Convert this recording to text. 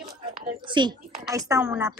Sí, ahí está una.